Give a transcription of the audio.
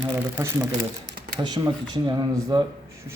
Herhalde taşımak, evet. Taşımak için yanınızda şu.